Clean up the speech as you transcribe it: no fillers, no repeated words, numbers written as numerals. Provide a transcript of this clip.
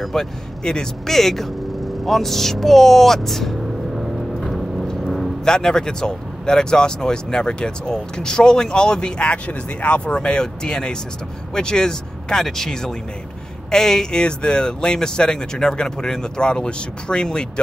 But it is big on sport. That never gets old. That exhaust noise never gets old. Controlling all of the action is the Alfa Romeo DNA system, which is kind of cheesily named. A is the lamest setting that you're never going to put it in. The throttle is supremely